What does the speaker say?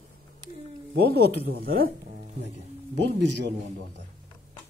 Болду, отурду, балдар, э. Мынакей, бул бир жолу болду, балдар.